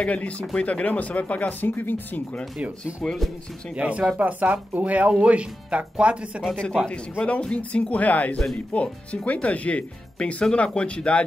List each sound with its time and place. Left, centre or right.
0.0 s speech: left
1.7 s speech: left
3.7 s speech: right
6.9 s speech: left